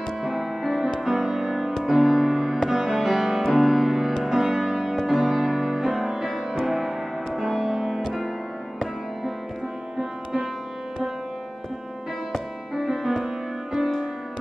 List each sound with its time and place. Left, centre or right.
0.2 s music: centre
9.9 s music: centre
12.7 s music: centre